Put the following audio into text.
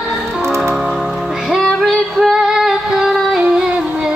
Every breath that I am.